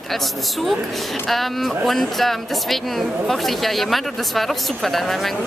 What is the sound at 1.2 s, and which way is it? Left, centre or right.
Speech, centre.